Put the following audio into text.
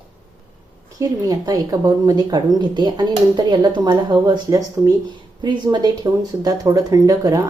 खीर मी आता एका बाउलमध्ये काढून घेते आणि नंतर याला तुम्हाला हवं असल्यास तुम्ही फ्रीजमध्ये ठेवून सुद्धा थोडं थंड करा.